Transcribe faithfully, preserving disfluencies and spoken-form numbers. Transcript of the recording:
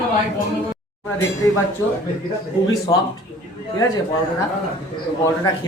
তোমরা দেখতেই পাচ্ছ খুবই সফট, ঠিক আছে পরোটাটা। তো পরোটাটা খেয়ে।